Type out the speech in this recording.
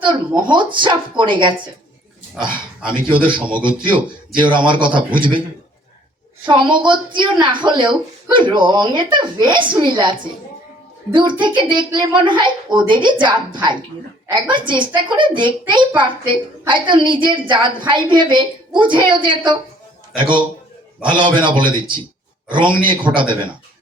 তোর মহোৎসব করে গেছে। আহ, আমি কি ওদের সমগোত্রীয় যে ওরা আমার কথা বুঝবে? সমগোত্রীয় না হলেও রঙে তো বেশ মিল আছে। দূর থেকে দেখলে মনে হয় ওদেরই জাত ভাই। একবার চেষ্টা করে দেখতেই পারতে, হয়তো নিজের জাত ভাই ভেবে বুঝেও যেত। দেখো, ভালো হবে না বলে দিচ্ছি, রং নিয়ে খোটা দেবে না।